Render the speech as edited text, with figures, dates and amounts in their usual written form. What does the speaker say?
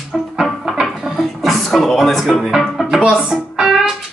いつ使うのかわからないですけどね、リバース。